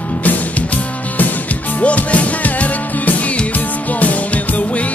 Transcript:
What they had it could give is born in the wind.